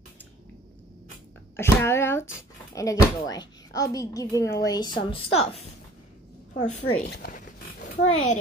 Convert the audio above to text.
A shout out and a giveaway. I'll be giving away some stuff for free. Pretty.